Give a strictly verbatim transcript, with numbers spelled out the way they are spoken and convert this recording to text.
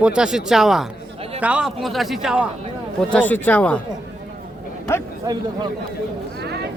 পঁচাশি চাওয়া। চাওয়া, পঁচাশি চাওয়া। পঁচাশি চাওয়া।